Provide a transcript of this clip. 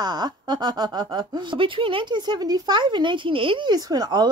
Between 1975 and 1980 is when all